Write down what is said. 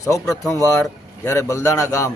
સૌ પ્રથમવાર જ્યારે બલદાણા ગામ